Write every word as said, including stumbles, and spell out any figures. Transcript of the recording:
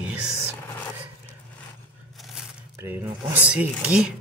Isso. Pra ele não conseguir.